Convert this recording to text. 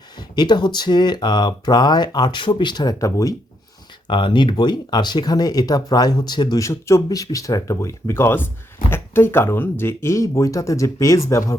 এটা হচ্ছে প্রায় 800 পৃষ্ঠার একটা বই, নিট বই, আর সেখানে এটা প্রায় হচ্ছে 224 পৃষ্ঠার একটা বই। Because একটাই কারণ যে এই বইটাতে যে পেজ ব্যবহার